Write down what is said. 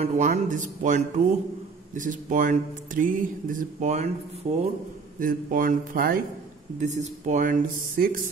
1, this is 0.2, this is 0.3, this is 0.4, this is 0.5, this is 0.6.